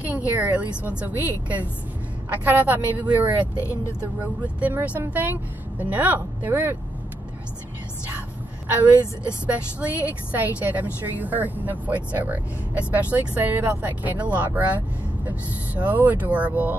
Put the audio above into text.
Here at least once a week, because I kind of thought maybe we were at the end of the road with them or something, but no, there was some new stuff. I was especially excited, I'm sure you heard in the voiceover, especially excited about that candelabra. It was so adorable.